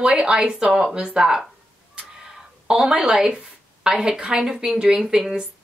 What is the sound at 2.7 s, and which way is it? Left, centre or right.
A woman's voice, centre.